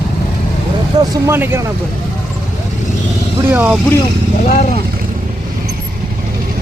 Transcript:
ஒரு இடத்துல சும்மா நிற்கிறேன் நான். இப்படியும் அப்படியும் விளாட்றான்.